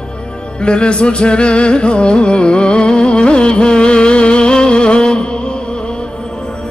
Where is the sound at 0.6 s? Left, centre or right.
Left.